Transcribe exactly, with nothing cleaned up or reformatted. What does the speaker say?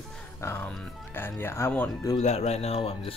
Um, and yeah, I won't do that right now. I'm just